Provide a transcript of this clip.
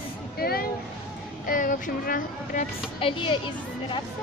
Öl, в общем, олія із рапса.